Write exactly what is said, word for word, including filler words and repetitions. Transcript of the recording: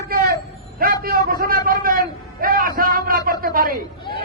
জাতীয় ঘোষণা করবেন, এ আশা আমরা করতে পারি।